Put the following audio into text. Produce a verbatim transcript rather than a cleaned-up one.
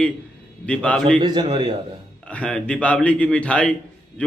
दीपावली छब्बीस जनवरी आ रहा है। दीपावली की मिठाई। जो।